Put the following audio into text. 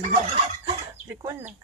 Прикольно.